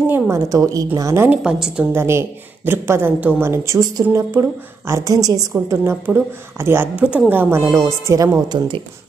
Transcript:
మనతో ఈ జ్ఞానాన్ని పంచుతుందనే దృక్పథంతో మనం చూస్తున్నప్పుడు, అర్థం చేసుకుంటున్నప్పుడు అది అద్భుతంగా మనలో స్థిరమవుతుంది.